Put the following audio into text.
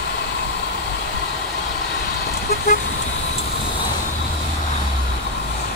(no speech)